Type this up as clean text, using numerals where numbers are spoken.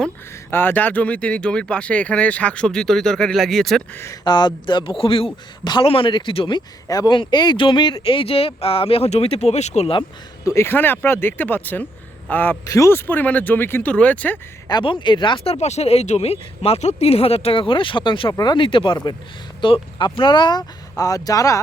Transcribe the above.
যার জমি তিনি জমির পাশে এখানে শাকসবজি তরি তরকারি লাগিয়েছেন। খুবই ভালো মানের একটি জমি। এবং এই জমির এই যে আমি এখন জমিতে প্রবেশ করলাম, তো এখানে আপনারা দেখতে পাচ্ছেন হিউজ পরিমাণের জমি কিন্তু রয়েছে এবং এই রাস্তার পাশের এই জমি মাত্র 3000 টাকা করে শতাংশ আপনারা নিতে পারবেন। তো আপনারা যারা